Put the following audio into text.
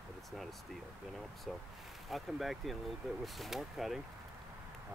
But it's not a steel, you know. So I'll come back to you in a little bit with some more cutting.